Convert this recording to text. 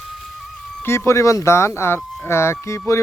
কি পরিমাণ ধান আর কি পরিমাণ।